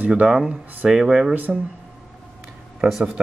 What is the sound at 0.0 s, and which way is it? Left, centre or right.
Speech, centre.